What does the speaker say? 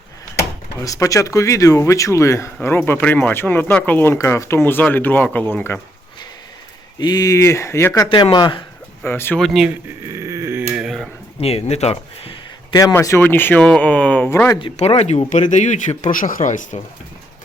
Спочатку відео ви чули, робить приймач. Вон одна колонка, в тому залі друга колонка. І яка тема сьогодні? Ні, не так. Тема сьогоднішнього по радіо передають про шахрайство.